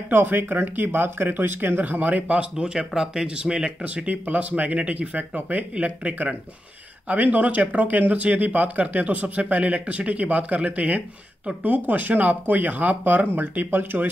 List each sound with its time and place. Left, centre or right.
0.1 s speech: right
2.5 s speech: right
3.3 s speech: right
3.8 s speech: right